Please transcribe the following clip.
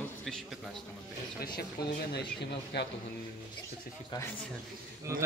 В 2015-му, здається. Та ще половина HTML 5 специфікація. Ну.